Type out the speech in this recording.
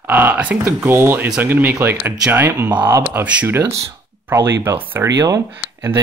I think the goal is I'm going to make like a giant mob of Shootas, probably about 30 of them, and